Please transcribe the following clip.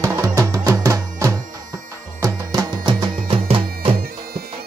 (no speech)